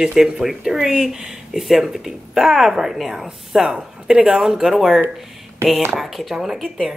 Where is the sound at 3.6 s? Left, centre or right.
Centre.